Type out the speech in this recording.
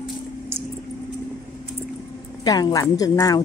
Càng lạnh chừng nào.